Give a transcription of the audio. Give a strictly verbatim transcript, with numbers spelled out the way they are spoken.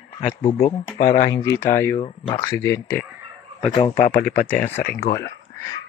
at bubong para hindi tayo maaksidente pagka magpapalipad tayo ng saranggola.